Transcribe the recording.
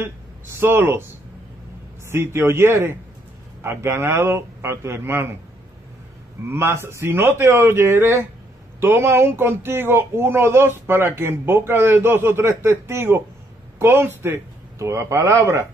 Solos. Si te oyere, has ganado a tu hermano. Mas si no te oyere, toma aún contigo uno o dos, para que en boca de dos o tres testigos conste toda palabra.